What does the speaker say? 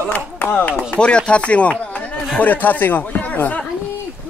Korea top singer. Korea top singer.